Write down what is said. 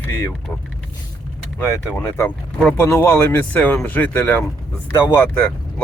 Софіївку. Знаєте, вони там пропонували місцевим жителям здавати.